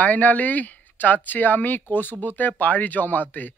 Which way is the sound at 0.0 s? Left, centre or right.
Left.